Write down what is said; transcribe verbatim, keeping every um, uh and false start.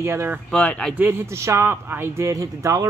Together, but I did hit the shop. I did hit the dollar.